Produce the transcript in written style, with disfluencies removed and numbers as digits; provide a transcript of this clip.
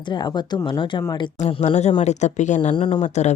ಆದರೆ ಅವತ್ತು ಮನೋಜ ಮಾಡಿದ ತಪ್ಪಿಗೆ ನನ್ನನ್ನು ಮತ್ತು ರವಿ.